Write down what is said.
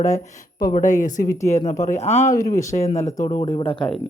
ഇപ്പോൾ ഇവിടെ AC fit ചെയ്യായിരുന്നു. പറയും ആ ഒരു വിഷയം നിലത്തോടു കൂടി ഇവിടെ കഴിഞ്ഞു.